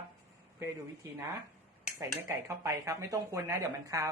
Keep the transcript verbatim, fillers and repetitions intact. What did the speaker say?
เพื่อให้ดูวิธีนะ ใส่เนื้อไก่เข้าไปครับ ไม่ต้องคนนะ เดี๋ยวมันคาว